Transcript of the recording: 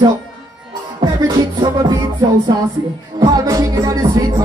Everything from a beat so saucy. Call me king in the street.